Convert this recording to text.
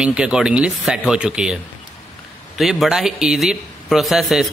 के accordingly set हो चुकी है। तो ये बड़ा ही इजी प्रोसेस है।